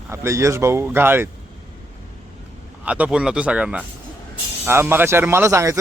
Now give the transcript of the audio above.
आपले यश भाऊ घाळ आहेत. आता फोन लावतो सगळ्यांना. हा, मग अरे मला सांगायचं.